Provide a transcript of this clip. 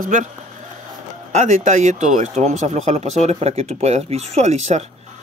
Ver a detalle todo esto. Vamos a aflojar los pasadores para que tú puedas visualizar.